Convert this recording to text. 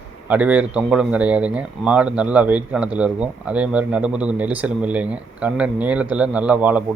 அடிவயிறு தொங்கலும் கிடையாதுங்க. மாடு நல்லா வெயிட் கணத்தில் இருக்கும். அதே மாதிரி நடுமுதுகு நெரிசலும் இல்லைங்க. கண்ணு நீளத்தில் நல்லா வாழை.